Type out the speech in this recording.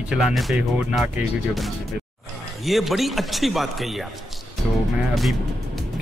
चलाने पे हो, ना कि वीडियो बनाने पे। ये बड़ी अच्छी बात कही आप। तो मैं अभी।